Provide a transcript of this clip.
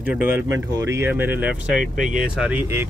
जो डेवलपमेंट हो रही है मेरे लेफ़्ट साइड पे, ये सारी एक।